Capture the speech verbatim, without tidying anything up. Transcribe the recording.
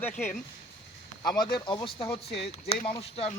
দেখেন, আমাদের অবস্থা হচ্ছে যে মানুষটার।